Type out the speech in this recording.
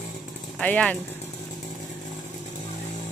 Ayan.